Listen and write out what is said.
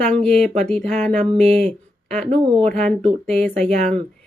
Ye pattidānamme anumodantu te sayaṃ.